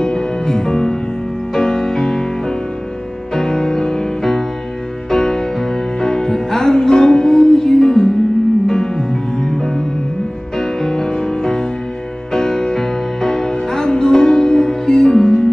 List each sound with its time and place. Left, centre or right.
0.0 s music: centre
3.3 s music: centre